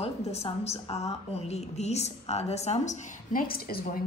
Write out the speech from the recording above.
The sums are only these are the sums. Next is going